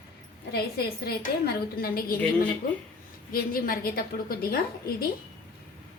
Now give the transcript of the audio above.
Rice ఎసురు అయితే మరుగుతుందండి. గంజి మనకు గంజి మరిగేటప్పుడు కొద్దిగా ఇది.